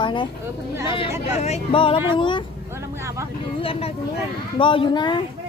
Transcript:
อะไร เออเพิ่นเอาจัดเลย บ่แล้วไปเมื่อ เออแล้วมือเอาบ่อยู่เฮือนได้ทุกมื้อ บ่อยู่นะ